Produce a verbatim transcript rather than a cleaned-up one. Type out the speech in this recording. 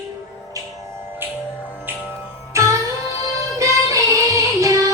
Anjaneya.